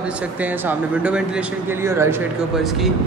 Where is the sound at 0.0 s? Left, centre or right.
Centre.